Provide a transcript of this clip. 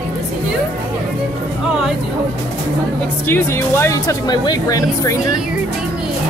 You do? Oh, I do. Excuse you, why are you touching my wig, random stranger? Your thingy.